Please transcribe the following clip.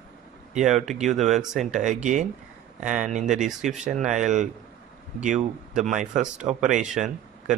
You have to give the WorkCentre again, and in the description I'll give the my first operation.